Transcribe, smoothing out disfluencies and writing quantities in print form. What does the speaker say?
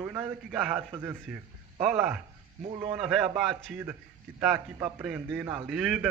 E nós aqui agarrados fazendo cerco. Olha lá, mulona velha batida, que tá aqui pra prender na lida.